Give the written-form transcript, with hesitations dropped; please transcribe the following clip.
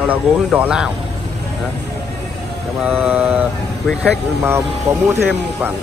Là gỗ hương đỏ Lào. Đấy. Mà quý khách mà có mua thêm khoảng.